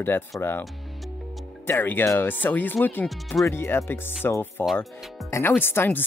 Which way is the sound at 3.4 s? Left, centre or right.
Left.